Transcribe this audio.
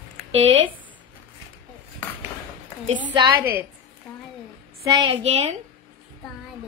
Is excited. Say again.